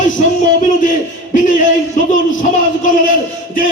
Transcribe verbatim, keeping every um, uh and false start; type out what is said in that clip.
বৈষম্য বিরোধী এই নতুন সমাজ গঠনের যে।